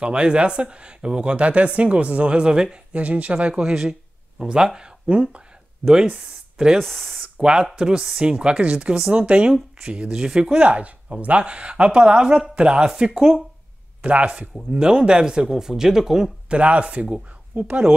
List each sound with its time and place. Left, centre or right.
0.0 s speech: centre
2.9 s speech: right
3.5 s speech: centre
5.0 s speech: right
6.8 s speech: centre
7.2 s speech: centre
10.6 s speech: right
14.0 s speech: right; by 16.3 s centre
16.4 s speech: right